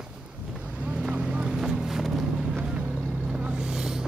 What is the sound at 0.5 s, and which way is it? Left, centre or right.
Vehicle, right.